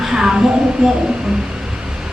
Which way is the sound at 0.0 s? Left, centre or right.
Centre.